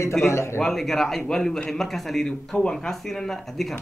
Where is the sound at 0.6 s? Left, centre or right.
Centre.